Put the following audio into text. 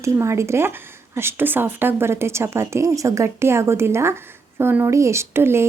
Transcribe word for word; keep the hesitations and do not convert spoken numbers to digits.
ಮಾಡಿದರೆ ಅಷ್ಟು ಸಾಫ್ಟಾಗಿ ಬರುತ್ತೆ ಚಪಾತಿ. ಸೊ ಗಟ್ಟಿ ಆಗೋದಿಲ್ಲ. ಸೊ ನೋಡಿ ಎಷ್ಟು ಲೇ.